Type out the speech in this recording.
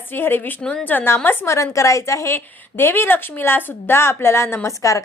श्री हरी विष्णूंचं नामस्मरण करायचं आहे. देवी लक्ष्मीला सुद्धा आपल्याला नमस्कार.